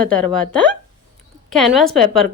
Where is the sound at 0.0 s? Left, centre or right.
Centre.